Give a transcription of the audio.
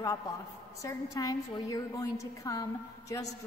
Drop off. Certain times where you're going to come just.